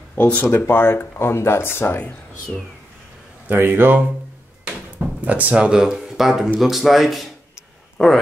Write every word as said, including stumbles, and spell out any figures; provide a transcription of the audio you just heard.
Also the park on that side. So there you go. That's how the bathroom looks like. All right.